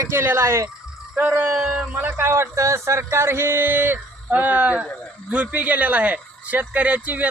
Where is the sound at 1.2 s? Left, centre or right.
Right.